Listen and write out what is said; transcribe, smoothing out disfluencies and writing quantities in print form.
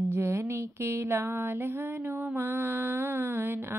अंजनी के लाल हनुमान।